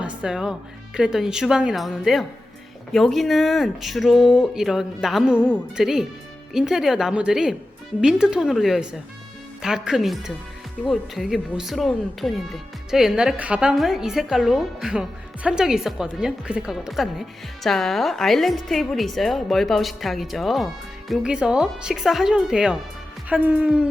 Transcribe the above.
왔어요. 그랬더니 주방이 나오는데요. 여기는 주로 이런 나무들이, 인테리어 나무들이 민트 톤으로 되어 있어요. Dark mint. 이거 되게 멋스러운 톤인데 제가 옛날에 가방을 이 색깔로 산 적이 있었거든요. 그 색하고 똑같네. 자, island table이 있어요. 멀바우 식탁이죠. 여기서 식사하셔도 돼요. 한